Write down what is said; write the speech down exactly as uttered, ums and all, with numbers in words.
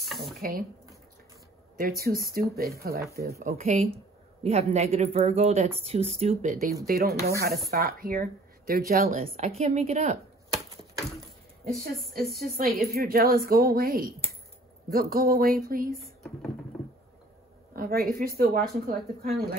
Okay? They're too stupid, collective, okay? We have negative Virgo that's too stupid. They, they don't know how to stop here. They're jealous. I can't make it up. It's just, it's just like, if you're jealous, go away. Go, go away, please. All right. If you're still watching, collective, kindly like.